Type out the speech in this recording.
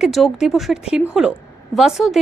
যোগ দিবসের থিম হল।